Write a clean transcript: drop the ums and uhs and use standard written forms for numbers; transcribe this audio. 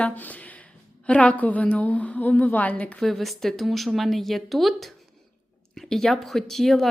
Раковину, умивальник вивести, тому що в мене є тут. І я б хотіла.